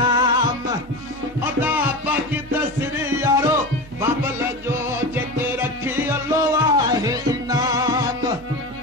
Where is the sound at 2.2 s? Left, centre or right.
Centre.